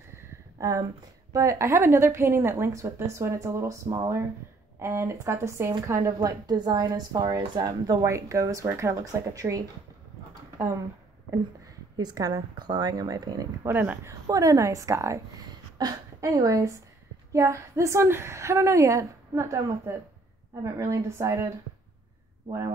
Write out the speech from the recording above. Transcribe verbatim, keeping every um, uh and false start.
Um, but I have another painting that links with this one. It's a little smaller, and it's got the same kind of like design as far as um, the white goes, where it kind of looks like a tree. Um, and he's kind of clawing on my painting. What a nice, what a nice guy. Anyways, yeah, this one, I don't know yet. I'm not done with it. I haven't really decided what I want.